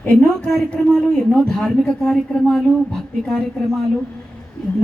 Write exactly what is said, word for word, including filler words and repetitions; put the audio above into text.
ఎన్నో కార్యక్రమాలు, ఎన్నో ధార్మిక కార్యక్రమాలు, భక్తి కార్యక్రమాలు. ఎన్నో.